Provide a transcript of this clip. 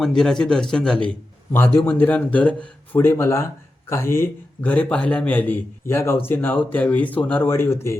मंदिराचे दर्शन झाले. महादेव मंदिरानंतर पुढे मला काही घरे पाहायला मिळाली. या गावचे नाव त्यावेळी सोनारवाडी होते.